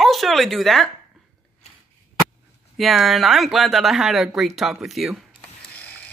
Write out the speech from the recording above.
I'll surely do that. Yeah, and I'm glad that I had a great talk with you.